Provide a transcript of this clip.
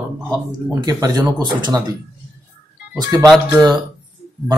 उनके परिजनों को सूचना दी। उसके बाद।